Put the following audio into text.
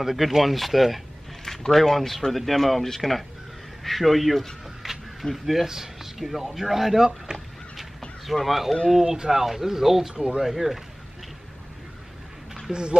The good ones, the gray ones for the demo. I'm just gonna show you with this. Just get it all dried up. This is one of my old towels. This is old school right here. This is